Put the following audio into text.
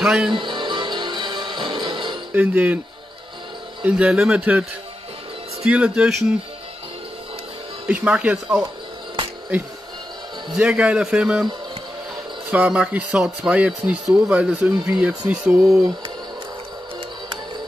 Teilen in der Limited Steel Edition. Ich mag jetzt auch echt sehr geile Filme. Zwar mag ich Saw 2 jetzt nicht so, weil das irgendwie jetzt nicht so.